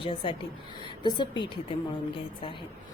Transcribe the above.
भज्यासाठी तसं पीठ इथे मळून घ्यायचं आहे.